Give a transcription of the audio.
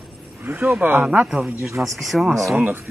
No dzioba. A na to widzisz, na skisłe masło. No, na.